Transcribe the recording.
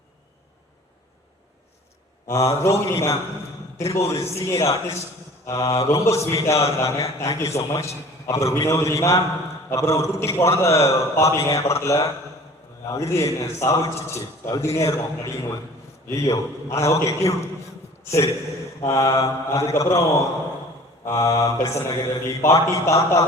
Rohini ma'am திரும்ப ஒரு senior artist, ரொம்ப ஸ்வீட்டாக இருந்தாங்க. Thank you so much. அப்புறம் வினோதினி மேம், அப்புறம் ஒரு குட்டி குழந்தை பார்ப்பீங்க படத்தில், அழுது என்ன சாவடிச்சிச்சு, அழுதுனே இருக்கும் நடிக்கும் போது, ஐயோ. ஆனால் ஓகே, கியூட். சரி, அதுக்கப்புறம் பெசன்ட் நகர் ரவி, பாட்டி, தாத்தா.